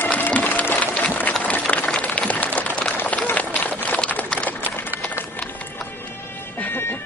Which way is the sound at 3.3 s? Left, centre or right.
Left.